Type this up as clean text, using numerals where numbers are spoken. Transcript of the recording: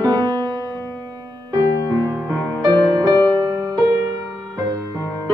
(no speech)